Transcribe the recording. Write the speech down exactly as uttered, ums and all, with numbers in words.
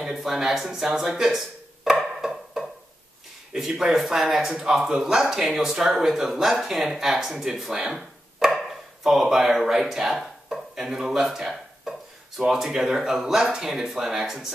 Flam accent sounds like this. If you play a flam accent off the left hand, you'll start with a left hand accented flam, followed by a right tap, and then a left tap. So altogether, a left-handed flam accent